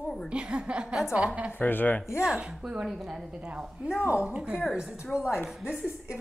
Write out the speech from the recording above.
Forward. That's all. For sure. Yeah. We won't even edit it out. No, who cares? It's real life. This is.